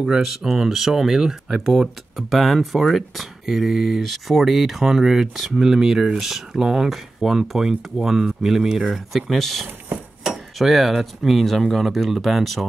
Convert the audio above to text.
Progress on the sawmill. I bought a band for it. It is 4800 millimeters long, 1.1 millimeter thickness. So yeah, that means I'm gonna build a bandsaw.